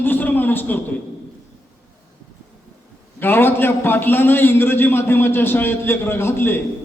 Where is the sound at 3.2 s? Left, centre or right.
Left.